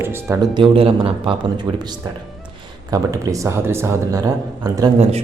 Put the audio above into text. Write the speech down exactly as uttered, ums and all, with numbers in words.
చేస్తాడు? దేవుడు ఎలా మన పాపం నుంచి విడిపిస్తాడు? కాబట్టి ప్రియ సహోదరి సహోదరులారా, అంతరంగాన్ని.